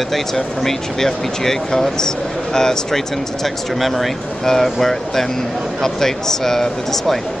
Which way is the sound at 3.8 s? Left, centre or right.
Centre.